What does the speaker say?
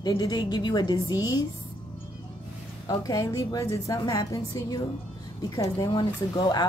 Did they give you a disease? Okay, Libra, did something happen to you? Because they wanted to go out.